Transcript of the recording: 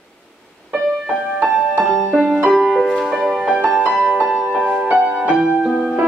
(no speech)